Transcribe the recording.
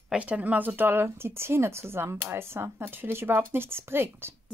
Weil ich dann immer so doll die Zähne zusammenbeiße. Natürlich überhaupt nichts bringt.